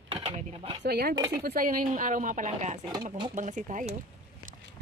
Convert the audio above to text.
Ready na ba? So ayan, puro seafoods tayo ngayong araw mga palangga. So ito, magmumukbang na si tayo.